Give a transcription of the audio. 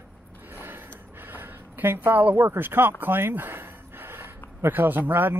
Can't file a workers' comp claim because I'm riding.